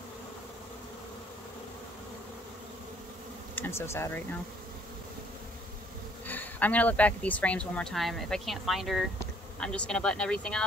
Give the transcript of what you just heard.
I'm so sad right now. I'm gonna look back at these frames one more time. If I can't find her, I'm just gonna button everything up.